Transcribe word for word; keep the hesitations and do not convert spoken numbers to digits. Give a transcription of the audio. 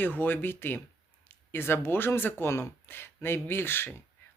Його обійти. І за Божим законом найбільший.